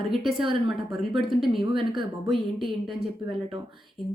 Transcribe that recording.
పరిగెట్టేసేవారనమాట. పరుగులు పెడుతుంటే మేము వెనక బాబోయ్ ఏంటి ఏంటి అని చెప్పి వెళ్ళటం.